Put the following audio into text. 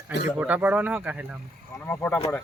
અહીંથી ફોટા પાડવાના હો કાહેલા? કોનામાં ફોટા પડે.